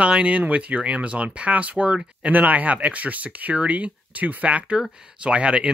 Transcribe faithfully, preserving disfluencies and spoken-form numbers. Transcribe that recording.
Sign in with your Amazon password, and then I have extra security two-factor. So I had an